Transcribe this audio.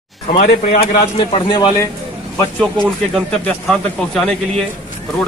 हमारे प्रयागराज में पढ़ने वाले बच्चों को उनके गंतव्य स्थान तक पहुंचाने के लिए रोड।